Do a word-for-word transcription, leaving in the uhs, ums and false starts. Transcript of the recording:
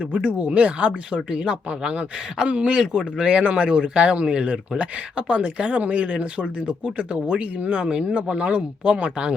விடுவோமே அப்படி சொல்லிட்டு என்ன பண்ணுறாங்க, அந்த முயல் கூட்டத்தில் என்ன மாதிரி ஒரு கிழ முயல் இருக்கும்ல, அப்போ அந்த கிழ முயல் என்ன சொல்லுது, இந்த கூட்டத்தை ஒழிக்கணும்னா நம்ம என்ன பண்ணாலும் போக மாட்டாங்க.